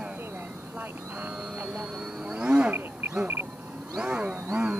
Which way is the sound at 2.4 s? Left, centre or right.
Right.